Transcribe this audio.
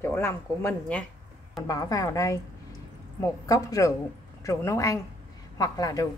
Chỗ lòng của mình nha. Mình bỏ vào đây một cốc rượu, rượu nấu ăn hoặc là rượu.